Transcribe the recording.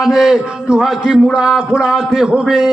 তুহাকে মুড়া পোড়াতে হবে।